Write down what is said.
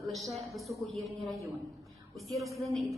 Лише високогірні райони. Усі рослини і